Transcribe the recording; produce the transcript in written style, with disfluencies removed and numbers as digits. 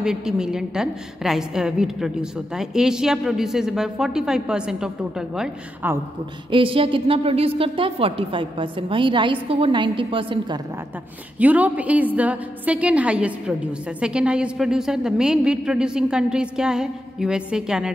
80 million ton rice wheat produce होता है। Asia produces about 45% of total world output. Asia कितना produce करता है? 45%। वहीं राइस को वो 90% कर रहा था। Europe is the second highest producer. Second highest producer. The main wheat producing countries क्या है? USA, Canada.